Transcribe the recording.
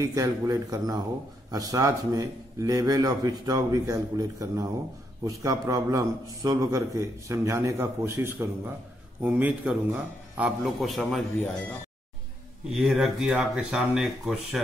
Calculate करना हो और साथ में level of stock भी कैलकुलेट करना हो, उसका प्रॉब्लम सोल्व करके समझाने का कोशिश करूंगा। उम्मीद करूंगा आप लोग को समझ भी आएगा। ये रख दिया आपके सामने क्वेश्चन।